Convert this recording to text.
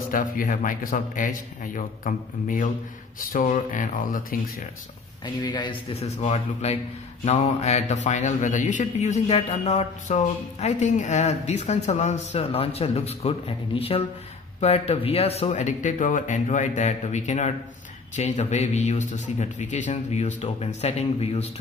Stuff. You have Microsoft Edge and your mail store and all the things here. So anyway guys, this is what it look like now at the final, whether you should be using that or not. So I think this kinds of launcher looks good at initial, but we are so addicted to our Android that we cannot change the way we used to see notifications, we used to open settings, we used